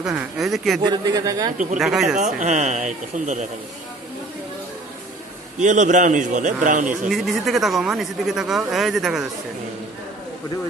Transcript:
হ্যাঁ, এই যে কে উপরের দিকে তাকান। একটু উপরের দিকে তাকাও। দেখাই যাচ্ছে। হ্যাঁ, এই তো সুন্দর দেখা যাচ্ছে। ইয়েলো ব্রাউনিশ বলে, ব্রাউনিশ। নিচের দিকে তাকাও মা, নিচের দিকে তাকাও, এই যে দেখা যাচ্ছে। ওই।